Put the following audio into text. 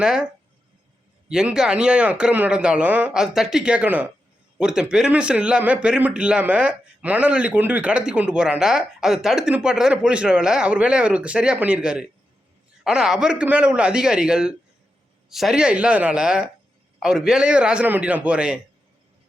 எங்கே அநியாயம் அக்கிரமம் நடந்தாலும் அதை தட்டி கேட்கணும். ஒருத்தன் பெர்மிஷன் இல்லாமல், பெர்மிட் இல்லாமல் மணல் அள்ளி கொண்டு போய் கடத்தி கொண்டு போகிறான்டா, அதை தடுத்து நிப்பாட்டுறதானே போலீஸோட வேலை. அவர் வேலையை அவருக்கு சரியாக பண்ணியிருக்காரு. ஆனால் அவருக்கு மேலே உள்ள அதிகாரிகள் சரியாக இல்லாதனால அவர் வேலையை ராஜினாமா பண்ணி நான் போகிறேன்.